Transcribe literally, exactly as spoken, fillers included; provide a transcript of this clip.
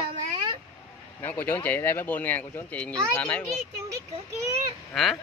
Nó cô chú anh chị đây bé Bull nha, cô chú anh chị nhìn thoải mái. Cái, cái cửa kia. Hả?